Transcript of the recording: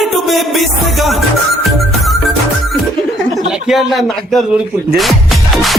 Lucky అన్న నాకు చూడు ఇప్పుడు.